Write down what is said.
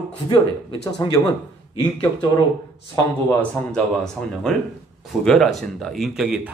구별해요. 그렇죠? 성경은 인격적으로 성부와 성자와 성령을 구별하신다. 인격이.